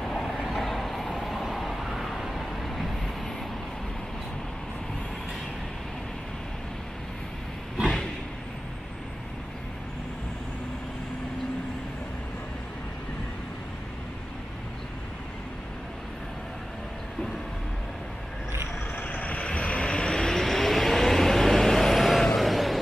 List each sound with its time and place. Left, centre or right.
0.0 s vehicle: centre
18.9 s vehicle: left
20.1 s vehicle: centre